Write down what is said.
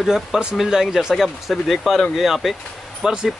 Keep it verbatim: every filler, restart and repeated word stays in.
जो है पर्स मिल जाएंगे, जैसा कि आप सभी देख पा रहे होंगे यहाँ पे पर्स ही।